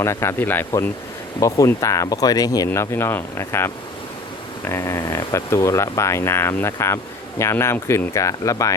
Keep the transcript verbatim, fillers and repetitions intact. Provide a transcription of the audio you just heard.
นะครับ ที่หลายคนบ่คุ้นตาบ่ค่อยได้เห็นเนาะพี่น้องนะครับ อ่าประตูระบายน้ำนะครับ ยามน้ำขึ้นก็ระบาย